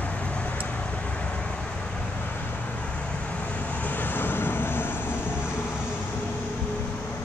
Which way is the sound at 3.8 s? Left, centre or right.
Left.